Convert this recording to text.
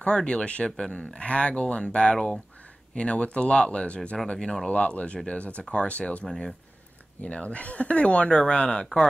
car dealership and haggle and battle, you know, with the lot lizards. I don't know if you know what a lot lizard is. That's a car salesman who, you know, they wander around a car